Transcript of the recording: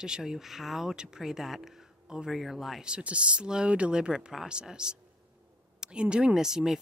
To show you how to pray that over your life. So it's a slow, deliberate process. In doing this, you may